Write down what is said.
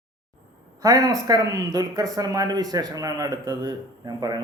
Hi, നമസ്കാരം. ദുൽഖർ സൽമാന്റെ വിശേഷങ്ങളാണ് അടുത്തത് ഞാൻ പറയാൻ.